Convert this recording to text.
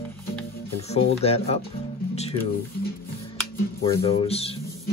And fold that up to where those